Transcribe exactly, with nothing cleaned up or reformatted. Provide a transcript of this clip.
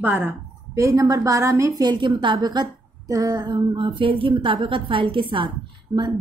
बारह, page number बारह में फ़ेल के मुताबिकत फ़ेल की मुताबिकत फ़ाइल के साथ।